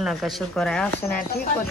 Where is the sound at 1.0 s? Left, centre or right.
Left.